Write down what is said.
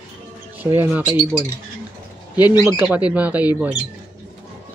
So yan mga kaibon. Yan yung magkapatid mga kaibon.